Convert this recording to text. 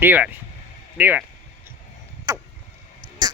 Diwali Diwali.